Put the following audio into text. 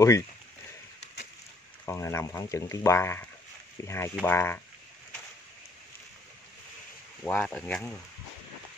Ui. Con này nằm khoảng chừng ký 3, ký 2, ký 3. Quá tận gắn luôn.